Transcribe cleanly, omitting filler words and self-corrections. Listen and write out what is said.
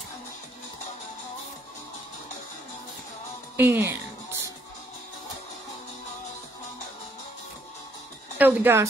And Eldegoss